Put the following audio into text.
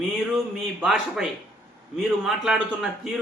మీరు మీ భాషపై మీరు మాట్లాడుతున్న తీరు.